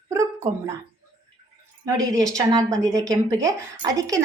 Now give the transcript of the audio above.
ರುಬ್ಕೊಂಬೋಣ. ನೋಡಿ, ಇದು ಎಷ್ಟು ಚೆನ್ನಾಗಿ ಬಂದಿದೆ ಕೆಂಪಿಗೆ. ಅದಕ್ಕೆ.